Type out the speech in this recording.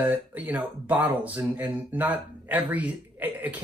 You know, bottles and not every